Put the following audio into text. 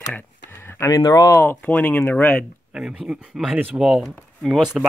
that. I mean, they're all pointing in the red. I mean, might as well. I mean, what's the